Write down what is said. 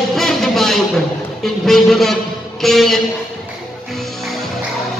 45 in favor of KM.